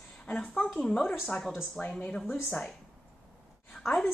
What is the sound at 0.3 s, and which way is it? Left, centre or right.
A woman's voice, left.